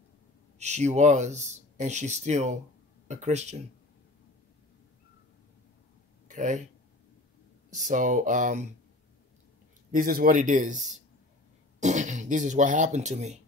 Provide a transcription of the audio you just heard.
She was, and she's still a Christian. Okay? So, this is what it is. This is what happened to me.